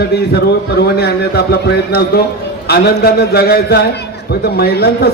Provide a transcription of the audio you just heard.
ही सर्व पर्वणी आणण्याचा आपला प्रयत्न असतो. आनंदानं जगायचा आहे, फक्त महिलांचा.